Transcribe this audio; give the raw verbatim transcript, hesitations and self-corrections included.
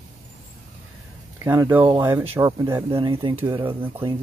It's kind of dull. I haven't sharpened it, I haven't done anything to it other than cleaned